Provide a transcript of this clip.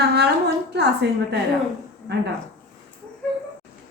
നാളെ മോൻ ക്ലാസ് കഴിയുമ്പോ തരാം കേട്ടോ.